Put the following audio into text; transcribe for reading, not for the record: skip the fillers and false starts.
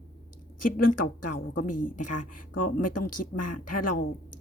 คิดเรื่องเก่าๆก็มีนะคะ ก็ไม่ต้องคิดมาก ถ้าเรา